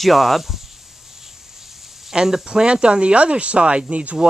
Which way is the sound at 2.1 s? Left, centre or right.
Centre.